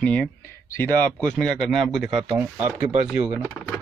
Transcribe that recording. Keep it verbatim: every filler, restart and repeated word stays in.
नहीं है। सीधा आपको इसमें क्या करना है आपको दिखाता हूँ, आपके पास ही होगा ना।